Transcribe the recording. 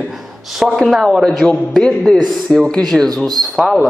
Só que na hora de obedecer o que Jesus fala,